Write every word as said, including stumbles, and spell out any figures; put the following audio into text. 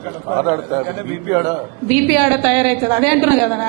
ఆడాడతా BP ఆడ. BP ఆడ తయారవుతుంది, అదే అంటున్నా కదా.